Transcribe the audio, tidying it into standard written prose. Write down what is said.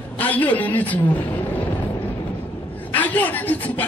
Ayé òní ní tiwọn. Ayé òní ní tiwọn.